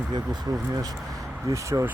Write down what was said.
Biegów również 208.